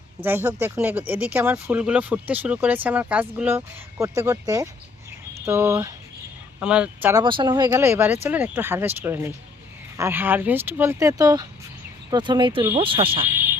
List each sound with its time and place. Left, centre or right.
0.3 s speech: centre